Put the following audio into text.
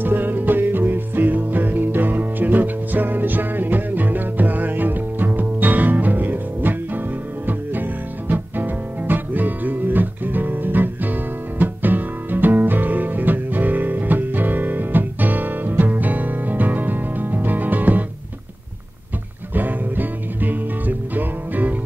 That way we feel, and don't you know, the sun is shining and we're not lying. If we do it, we'll do it good. Take it away. Cloudy days have gone.